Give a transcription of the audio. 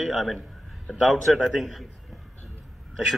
I mean, at the outset, I think I should.